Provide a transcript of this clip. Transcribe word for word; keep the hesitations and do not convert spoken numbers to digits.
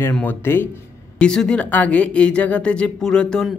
মধ্যেই। কিছুদিন আগে এই জায়গাতে যে পুরাতন।